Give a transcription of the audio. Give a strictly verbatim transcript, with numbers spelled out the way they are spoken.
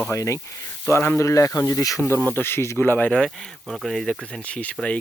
হয় নাই। তো আলহামদুলিল্লাহ এখন যদি সুন্দর মতো শীষগুলা বাইরে হয়, মনে করেন এই দেখতেছেন শীষ প্রায়।